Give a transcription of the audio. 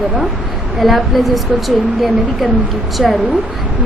కదా, ఎలా అప్లై చేసుకోవచ్చు ఏంటి అనేది ఇక్కడ మీకు ఇచ్చారు.